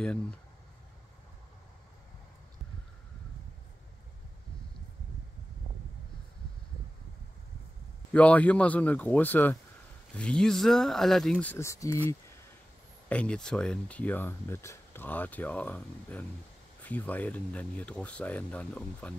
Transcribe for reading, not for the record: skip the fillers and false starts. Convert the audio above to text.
Ja, hier mal so eine große Wiese. Allerdings ist die eingezäunt hier mit Draht. Ja, werden Viehweiden dann hier drauf sein, dann irgendwann.